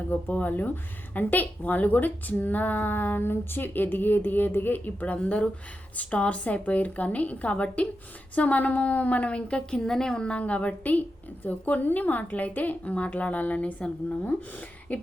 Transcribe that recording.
గొప్పవాళ్ళు. అంటే వాళ్ళు కూడా చిన్న నుంచి ఎదిగి ఎదిగి ఎదిగి ఇప్పుడు అందరూ స్టార్స్ అయిపోయారు. కానీ కాబట్టి సో మనం ఇంకా కిందనే ఉన్నాం కాబట్టి సో కొన్ని మాటలైతే మాట్లాడాలనేసి అనుకున్నాము.